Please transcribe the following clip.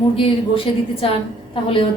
মুরগির গোশে দিতে চান তাহলেও।